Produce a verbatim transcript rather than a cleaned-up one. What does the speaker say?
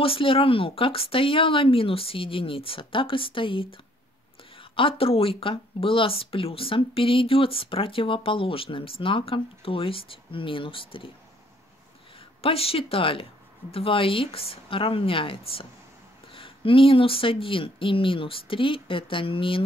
После равно как стояла минус единица, так и стоит. А тройка была с плюсом, перейдет с противоположным знаком, то есть минус три. Посчитали. два икс равняется минус один и минус три это минус.